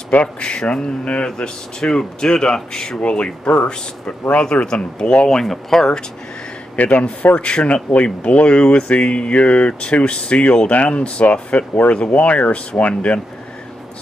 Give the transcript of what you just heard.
Inspection, this tube did actually burst, but rather than blowing apart, it unfortunately blew the two sealed ends off it where the wires went in.